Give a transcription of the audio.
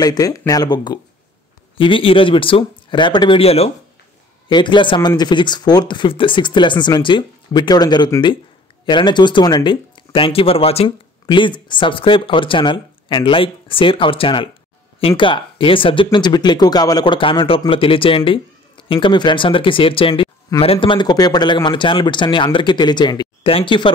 అయితే నేలబొగ్గు. ఇవి ఈరోజు బిట్స్. రేపటి వీడియోలో 8th class సంబంధించి physics 4th, 5th, 6th lessons నుంచి బిట్లు ఇవ్వడం జరుగుతుంది. ఎలానే చూస్తూ ఉండండి. Thank you for watching. Please subscribe our channel and like, share our channel. ఇంకా ఏ సబ్జెక్ట్ నుంచి బిట్లు ఎక్కువ కావాలో కూడా కామెంట్ రూపంలో తెలియచేయండి. ఇంకా మీ ఫ్రెండ్స్ అందరికీ షేర్ చేయండి. మరింత మందికి ఉపయోగపడేలాగా మన ఛానల్ బిట్స్ అన్ని అందరికీ తెలియచేయండి. Thank you for.